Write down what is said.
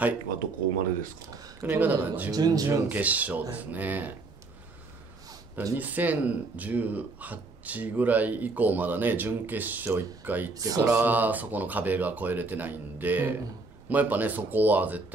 はい。はどこ生まれですか？去年がだから準々決勝ですね。だから2018ぐらい以降まだね、準決勝1回行ってからそこの壁が越えれてないんで、まあやっぱね、そこは絶対。